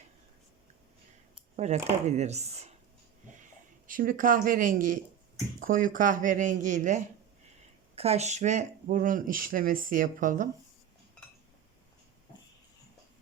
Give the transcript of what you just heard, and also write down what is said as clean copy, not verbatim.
bırakabiliriz. Şimdi kahverengi, koyu kahverengi ile kaş ve burun işlemesi yapalım.